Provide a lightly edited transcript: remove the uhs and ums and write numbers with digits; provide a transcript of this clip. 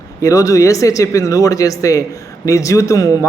ఈరోజు యేసే చెప్పింది నువ్వు కూడా చేస్తే నీ జీవితము.